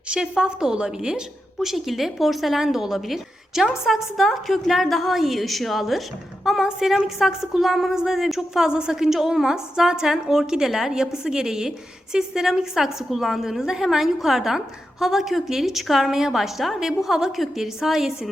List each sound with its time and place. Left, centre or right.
0.1 s a woman's voice: right
1.5 s a woman's voice: centre
8.6 s a woman's voice: centre